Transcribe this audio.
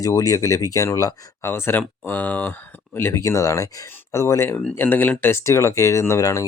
ജോലിയൊക്കെ ലഭിക്കാനുള്ള അവസരം ലഭിക്കുന്നതാണ്. അതുപോലെ എന്തെങ്കിലും ടെസ്റ്റുകളൊക്കെ എഴുതുന്നവരാണെങ്കിൽ.